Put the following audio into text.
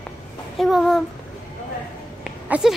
Hey, Mom. I said.